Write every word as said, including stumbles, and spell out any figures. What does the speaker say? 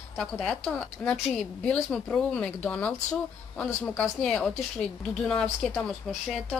Tako da eto, znači, bili smo prvo u McDonald'su, onda smo kasnije otišli do Dunavske, tamo smo šetali.